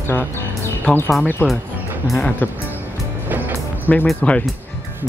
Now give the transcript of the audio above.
จะ ท้องฟ้าไม่เปิดนะฮะอาจจะ เมฆไม่สวย